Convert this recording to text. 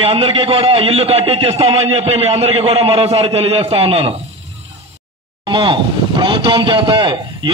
అందరికీ కూడా ఇల్లు కట్టించిస్తామని చెప్పి మీ అందరికీ కూడా మరోసారి తెలియజేస్తా ఉన్నాను. ప్రభుత్వం చేత.